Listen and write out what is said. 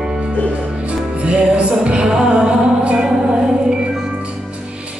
There's a light.